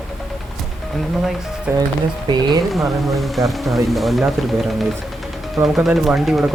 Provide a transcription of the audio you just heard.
എന്താ ഇതിന്റെ പേരെന്ന് പറയുമ്പോൾ എനിക്ക് കറക്റ്റ് അറിയില്ല, വല്ലാത്തൊരു പേരാണ് ഗൈസ്. അപ്പോൾ നമുക്കെന്തായാലും വണ്ടി ഇവിടെ.